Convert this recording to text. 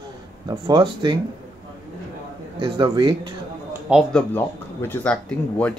The first thing is the weight of the block, which is acting vertically.